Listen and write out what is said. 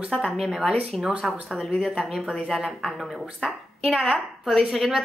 Gusta también me vale, si no os ha gustado el vídeo también podéis darle al no me gusta. Y nada, podéis seguirme.